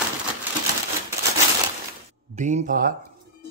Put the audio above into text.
Bean pot.